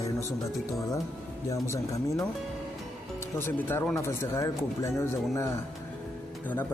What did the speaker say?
Irnos un ratito, ¿verdad? Ya vamos en camino. Nos invitaron a festejar el cumpleaños de una.